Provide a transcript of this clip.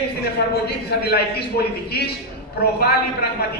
Στην εφαρμογή της αντιλαϊκής πολιτικής προβάλλει πραγματική.